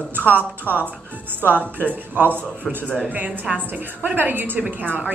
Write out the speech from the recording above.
Top, top stock pick also for today. Fantastic. What about a YouTube account? Are